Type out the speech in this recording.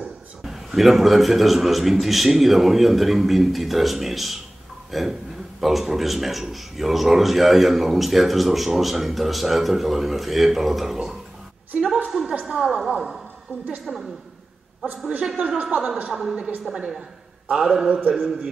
Mira, en portem fetes unes 25 i de moment ja en tenim 23 més, pels propers mesos. I aleshores ja hi ha alguns teatres de Barcelona que s'han interessat que l'anem a fer per la tardor. Si no vols contestar a l'Eloi, contesta'm a mi. Els projectes no es poden deixar morir d'aquesta manera. Ara no tenim.